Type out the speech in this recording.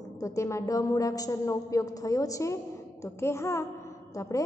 તો તેમાં ડ મૂળાક્ષરનો ઉપયોગ થયો છે? તો કે હા. તો આપણે